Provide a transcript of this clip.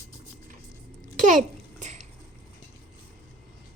Cat.